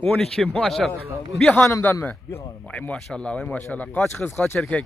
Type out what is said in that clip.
12 maşallah. Bir hanımdan mı? Bir hanım. Vay maşallah, vay maşallah. Kaç kız, kaç erkek?